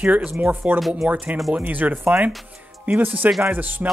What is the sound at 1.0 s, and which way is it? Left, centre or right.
Speech, right.